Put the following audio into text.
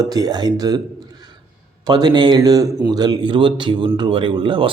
5, 17 முதல் 21 வரை உள்ள.